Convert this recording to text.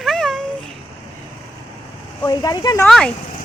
ওই গাড়িটা নয়।